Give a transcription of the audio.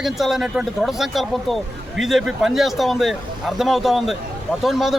కొనసాగించాలనేటువంటి దృఢ సంకల్పంతో బీజేపీ పనిచేస్తూ ఉంది, అర్థమవుతూ ఉంది. మతోన్మాదం.